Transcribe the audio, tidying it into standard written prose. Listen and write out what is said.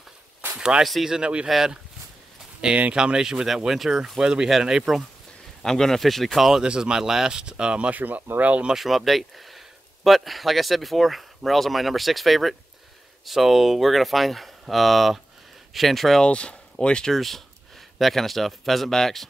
Dry season that we've had in combination with that winter weather we had in April, I'm going to officially call it. This is my last morel mushroom update. But like I said before, morels are my number 6 favorite. So we're going to find chanterelles, oysters, that kind of stuff, pheasant backs.